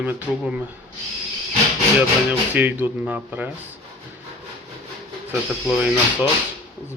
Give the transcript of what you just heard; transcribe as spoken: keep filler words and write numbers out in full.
Трубами з'єднання всі йдуть на прес. Це тепловий насос.